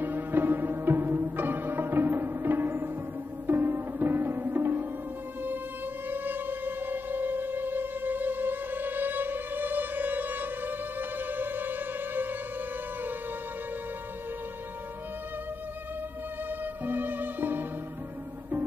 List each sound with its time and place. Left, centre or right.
0.0 s music: right
6.0 s music: right
16.4 s music: right